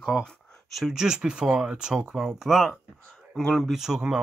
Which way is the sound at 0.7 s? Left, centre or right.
Centre.